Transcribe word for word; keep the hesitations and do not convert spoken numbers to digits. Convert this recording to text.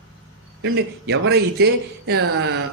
అంటే ఎవరైతే ఆ,